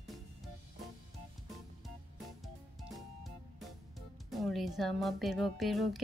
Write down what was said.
俺様ペロペロ。